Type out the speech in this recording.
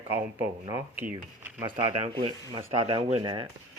ကောင်းပုံနော်ကီယူမစတာတန်ကွင့်မစတာတန်ဝင်နဲ့။